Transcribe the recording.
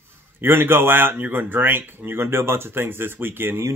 You're going to go out and you're going to drink and you're going to do a bunch of things this weekend. You